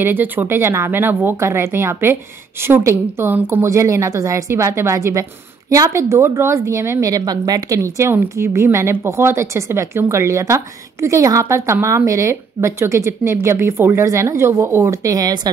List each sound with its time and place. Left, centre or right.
0.0 s speech: right
3.6 s speech: right
7.1 s a woman's voice: right
8.1 s speech: right